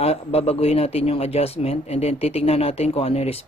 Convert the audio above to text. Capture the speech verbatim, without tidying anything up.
Babaguhin natin yung adjustment and then titignan natin kung ano yung response.